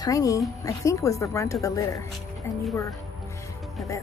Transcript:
Tiny, I think, was the runt of the litter, and you were the best.